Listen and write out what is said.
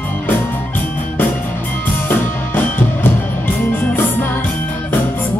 Angel smile.